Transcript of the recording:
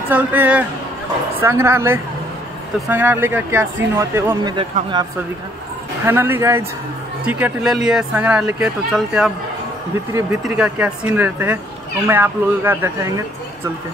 चलते हैं संग्रहालय, तो संग्रहालय का क्या सीन होते हैं वो मैं दिखाऊंगा आप सभी का। Finally guys ticket ले लिए संग्रहालय के, तो चलते अब भीतरी भीतरी का क्या सीन रहते हैं वो मैं आप लोगों का दिखाएंगे। चलते।